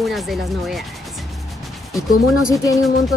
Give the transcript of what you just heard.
Algunas de las novedades. Y cómo no, si tiene un montón.